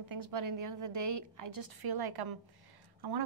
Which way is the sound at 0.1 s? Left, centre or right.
Right.